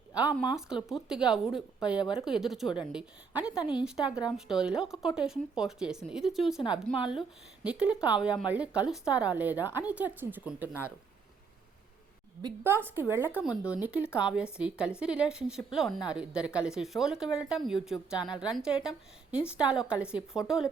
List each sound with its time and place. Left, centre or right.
0.3 s speech: centre
3.6 s a woman's voice: centre
3.8 s speech: centre
12.4 s a woman's voice: centre